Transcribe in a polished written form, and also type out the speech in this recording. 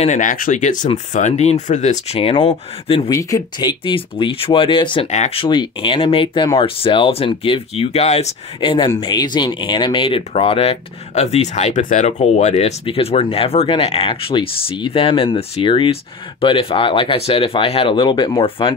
And actually get some funding for this channel, then we could take these Bleach What Ifs and actually animate them ourselves and give you guys an amazing animated product of these hypothetical what ifs, because we're never going to actually see them in the series. But if I, like I said, if I had a little bit more funding,